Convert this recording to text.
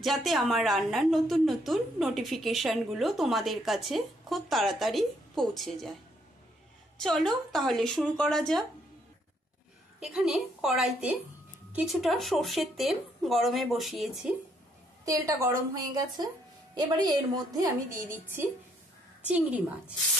যাতে আমার রান্নার নতুন নতুন নোটিফিকেশানগুলো তোমাদের কাছে খুব তাড়াতাড়ি পৌঁছে যায়। চলো তাহলে শুরু করা যাক। এখানে কড়াইতে কিছুটা সর্ষের তেল গরমে বসিয়েছি। তেলটা গরম হয়ে গেছে। এবারে এর মধ্যে আমি দিয়ে দিচ্ছি চিংড়ি মাছ।